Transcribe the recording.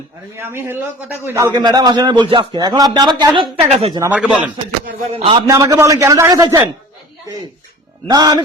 আমি হেলো কথা কই না। কালকে ম্যাডাম আসে না বলছি আজকে। এখন আপনি আবার কেন টাকা চাইছেন আমাকে বলেন? আপনি আমাকে বলেন কেন টাকা চাইছেন? না, আমি।